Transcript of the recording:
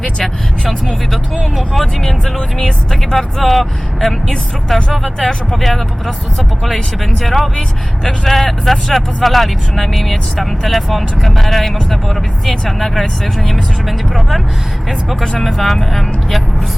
Wiecie, ksiądz mówi do tłumu, chodzi między ludźmi, jest to takie bardzo instruktażowe też, opowiada po prostu, co po kolei się będzie robić, także zawsze pozwalali przynajmniej mieć tam telefon czy kamerę i można było robić zdjęcia, nagrać, także nie myślę, że będzie problem, więc pokażemy Wam, jak po prostu.